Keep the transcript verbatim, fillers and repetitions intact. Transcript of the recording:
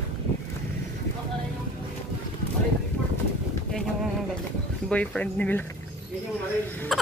Yan yung boyfriend ni Mila.